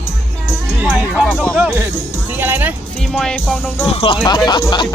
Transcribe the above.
นี่เขาบอก สีอะไรนะ ซีมอยฟองดงโดง